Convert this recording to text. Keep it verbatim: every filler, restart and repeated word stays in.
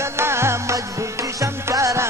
کله مجبور چې شم چاره.